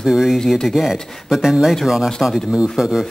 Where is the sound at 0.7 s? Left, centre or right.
Centre.